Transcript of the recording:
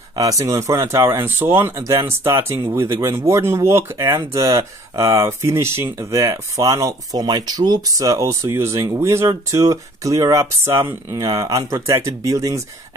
Single Inferno Tower and so on, and then starting with the Greenwarden walk and finishing the funnel for my troops, also using Wizard to clear up some unprotected buildings.